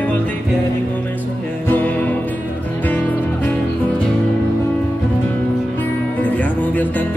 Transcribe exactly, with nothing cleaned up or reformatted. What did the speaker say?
Volte i piedi come sulle uova. Leviamo via il tappeto.